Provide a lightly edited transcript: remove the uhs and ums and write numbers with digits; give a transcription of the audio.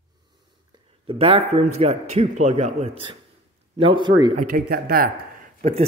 The back room's got two plug outlets. No, three. I take that back. But this